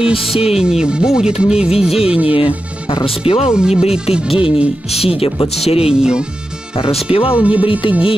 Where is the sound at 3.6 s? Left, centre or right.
Centre.